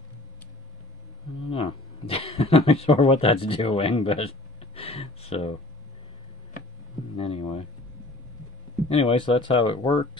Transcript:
I don't know. I'm not sure what that's doing, but so anyway, so that's how it works.